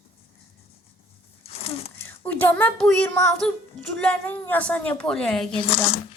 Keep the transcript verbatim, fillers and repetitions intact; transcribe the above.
Uyda mən bu iyirmi altı güllərlə Yasanya Polyaya gedirəm.